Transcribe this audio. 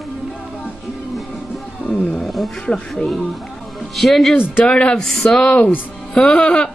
Oh, Fluffy. Gingers don't have souls.